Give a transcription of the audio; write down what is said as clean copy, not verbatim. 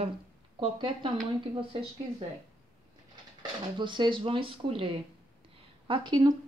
Qualquer tamanho que vocês quiserem. Aí vocês vão escolher. Aqui no